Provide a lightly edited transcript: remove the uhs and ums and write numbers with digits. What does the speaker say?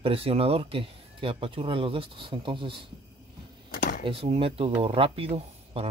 Presionador que apachurra los de estos. Entonces es un método rápido para